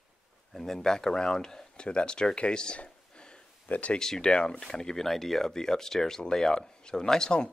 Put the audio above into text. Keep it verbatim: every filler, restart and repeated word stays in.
And then back around to that staircase that takes you down to kind of give you an idea of the upstairs layout. So nice home.